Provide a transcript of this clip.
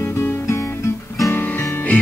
(no speech)